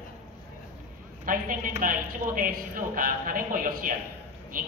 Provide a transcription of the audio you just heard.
対戦メンバー1号艇静岡金子義也、2